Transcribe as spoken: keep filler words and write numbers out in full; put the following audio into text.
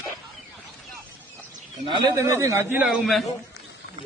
နားလေးတကယ်ချင်းငါကြည့်လိုက်ဦးမယ်။